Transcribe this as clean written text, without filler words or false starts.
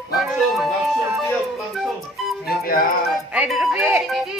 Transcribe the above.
Langsung, langsung tiup, langsung. Tiup ya. Ayo duduk, Di.